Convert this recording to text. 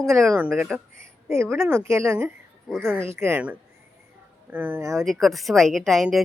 പൂങ്കുലകളുണ്ട് കേട്ടോ. ഇത് എവിടെ നോക്കിയാലും അങ്ങ് പൂത്ത് നിൽക്കുകയാണ്. അവർ കുറച്ച് വൈകിട്ടതിന്റെ.